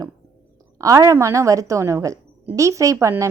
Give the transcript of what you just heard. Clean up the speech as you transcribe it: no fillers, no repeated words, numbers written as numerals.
ஆழமான வறுத்த உணவுகள். டீப் ஃப்ரை பண்ண.